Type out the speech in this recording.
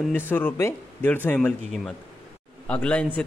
1900 रुपये 150 ml की कीमत। अगला इंसेक्ट।